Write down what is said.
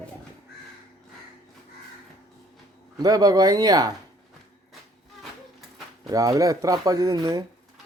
എന്താ കൊയങ്ങിയാ? രാവിലെ എത്ര അപ്പാച്ചി തിന്ന്?